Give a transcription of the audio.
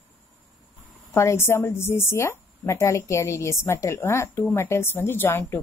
For example, this is a metallic LEDs, metal, two metals வந்து join.